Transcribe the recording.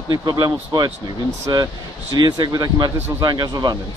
Problemów społecznych, więc czyli jest jakby takim artystą zaangażowanym.